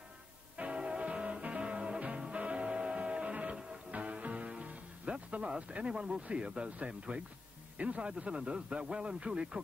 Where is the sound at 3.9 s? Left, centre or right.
Right.